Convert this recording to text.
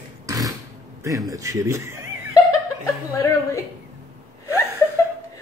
Damn, that's shitty. Literally.